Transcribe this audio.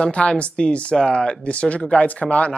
Sometimes these surgical guides come out and